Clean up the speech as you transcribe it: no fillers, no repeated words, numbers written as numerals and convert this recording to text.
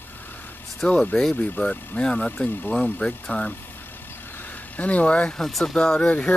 Still a baby, but man, that thing bloomed big time. Anyway, that's about it here.